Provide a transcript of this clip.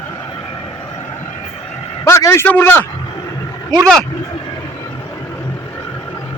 Bak enişte burada. Burada.